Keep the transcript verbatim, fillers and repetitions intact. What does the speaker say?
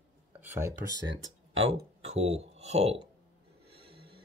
five percent alcohol.